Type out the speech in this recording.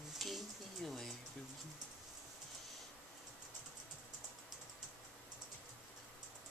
Keep me away from you.